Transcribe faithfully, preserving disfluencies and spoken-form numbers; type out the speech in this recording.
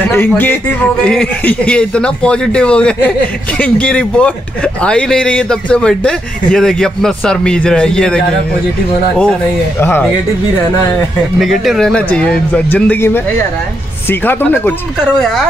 इनकी ये इतना पॉजिटिव हो गए कि इनकी रिपोर्ट आ ही नहीं रही है तब से बैठे। ये देखिए अपना सर मीज रहा है, ये देखिए। पॉजिटिव होना अच्छा नहीं है, हाँ। नेगेटिव भी रहना है, नेगेटिव रहना चाहिए इंसान जिंदगी में। नहीं जा रहा है। सीखा तुमने कुछ? करो यार।